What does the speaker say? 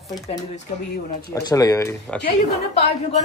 पहने तो इसका भी ये होना चाहिए। अच्छा लगेगा ये। Yeah, you're gonna.